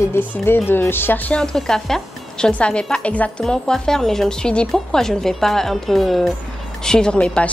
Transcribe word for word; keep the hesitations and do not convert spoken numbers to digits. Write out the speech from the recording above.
J'ai décidé de chercher un truc à faire. Je ne savais pas exactement quoi faire, mais je me suis dit pourquoi je ne vais pas un peu suivre mes passions.